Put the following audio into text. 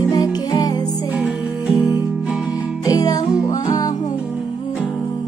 मैं कैसे तेरा हुआ हूँ।